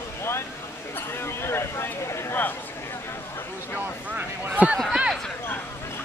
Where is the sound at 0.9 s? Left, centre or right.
Left.